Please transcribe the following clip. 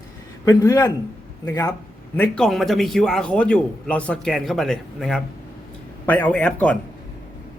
เพื่อนๆนะครับ ในกล่องมันจะมี QR code อยู่ เราสแกนเข้าไปเลยนะครับ ไปเอาแอปก่อน